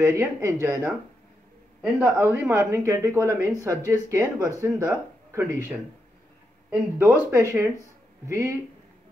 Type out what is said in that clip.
Variant angina, in the early morning catecholamine surges can worsen the condition. In those patients, we